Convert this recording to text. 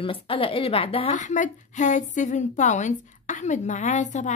المسألة اللي بعدها، أحمد had 7 pounds، أحمد معاه 7.